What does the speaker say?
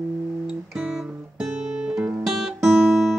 (no speech)